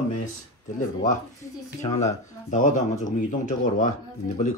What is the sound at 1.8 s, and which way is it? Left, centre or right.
Speech, centre.